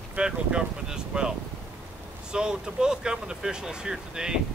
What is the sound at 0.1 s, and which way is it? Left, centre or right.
Speech, centre.